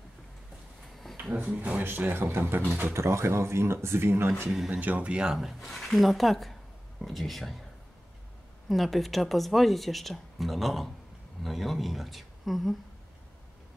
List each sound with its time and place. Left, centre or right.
1.3 s speech: right
1.9 s speech: right
4.6 s speech: right
5.3 s speech: centre
8.6 s speech: centre